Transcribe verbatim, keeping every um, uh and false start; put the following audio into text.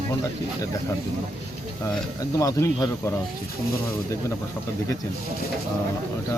আহ্বান রাখছি এটা দেখার জন্য। আহ, একদম আধুনিকভাবে করা হচ্ছে, সুন্দরভাবে দেখবেন, আপনারা সবটা দেখেছেন। আহ, এটা।